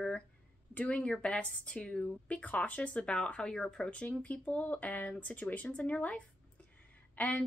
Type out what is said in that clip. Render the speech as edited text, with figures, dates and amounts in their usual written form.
Doing your best to be cautious about how you're approaching people and situations in your life. And